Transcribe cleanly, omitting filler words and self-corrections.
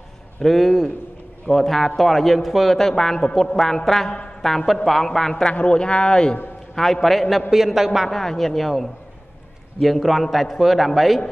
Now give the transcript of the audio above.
ឬក៏ថាតើយើងធ្វើទៅបានពុទ្ធបានត្រាស់ តាមពិតព្រះអង្គបានត្រាស់រួចហើយ ហើយបរិនិព្វានទៅបាត់ហើយញាតិញោម។ យើងគ្រាន់តែធ្វើដើម្បី